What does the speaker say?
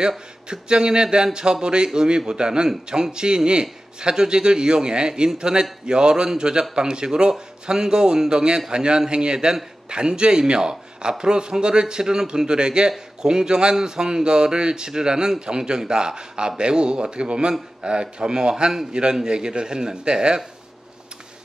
특정인에 대한 처벌의 의미보다는 정치인이 사조직을 이용해 인터넷 여론 조작 방식으로 선거운동에 관여한 행위에 대한 단죄이며 앞으로 선거를 치르는 분들에게 공정한 선거를 치르라는 경종이다. 매우 어떻게 보면 겸허한 이런 얘기를 했는데.